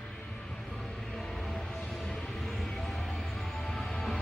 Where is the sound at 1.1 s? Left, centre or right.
Centre.